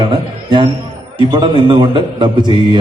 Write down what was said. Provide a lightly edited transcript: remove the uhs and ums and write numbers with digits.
ഞാൻ ഇവിടെ നിന്നുകൊണ്ട് ഡബ് ചെയ്യുക.